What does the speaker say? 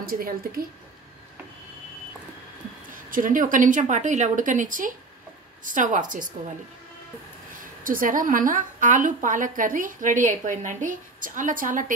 మంచిది హెల్త్కి. చూడండి, ఒక నిమిషం పాటు ఇలా ఉడకనిచ్చి స్టవ్ ఆఫ్ చేసుకోవాలి. చూసారా, మన ఆలు పాలక్ కర్రీ రెడీ అయిపోయిందండి. చాలా చాలా.